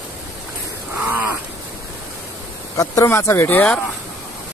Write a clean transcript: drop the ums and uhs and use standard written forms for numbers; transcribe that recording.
कत्रो माछा भेट्यो यार।